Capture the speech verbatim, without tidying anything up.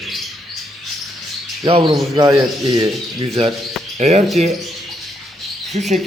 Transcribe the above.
Yavrumuz gayet iyi, güzel. Eğer ki şu şekilde.